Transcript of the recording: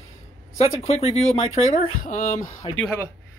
So that's a quick review of my trailer. I do have a